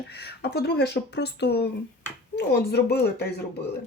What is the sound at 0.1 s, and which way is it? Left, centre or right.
Speech, left.